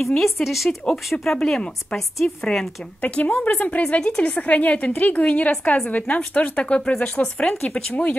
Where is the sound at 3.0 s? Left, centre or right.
Left.